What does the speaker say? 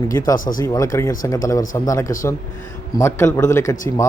கீதா சசி, வழக்கறிஞர் சங்க தலைவர் சந்தானகிருஷ்ணன், மக்கள் விடுதலை கட்சி.